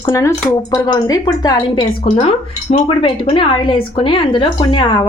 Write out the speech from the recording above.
సూపర్గా ఉంది. ఇప్పుడు తాలింపు వేసుకుందాం. మూకుడు పెట్టుకుని ఆయిల్ వేసుకుని అందులో కొన్ని ఆవాలు.